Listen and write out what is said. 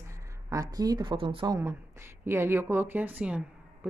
Aqui, tá faltando só uma. E ali eu coloquei assim, ó.